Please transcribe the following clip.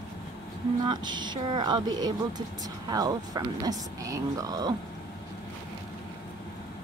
I'm not sure I'll be able to tell from this angle.